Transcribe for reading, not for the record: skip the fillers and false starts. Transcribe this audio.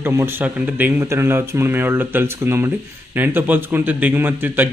Tomato stock అంటే దిగుమతి ఎలా వచ్చి మనం ఎవరిలో తెలుసుకుందామండి. నేనుతో పోల్చుకుంటే దిగుమతి.